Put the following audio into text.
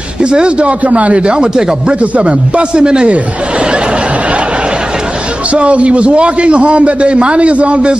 He said, this dog come around here today, I'm going to take a brick of stuff and bust him in the head. So he was walking home that day, minding his own business.